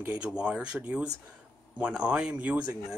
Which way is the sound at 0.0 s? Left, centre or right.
Centre.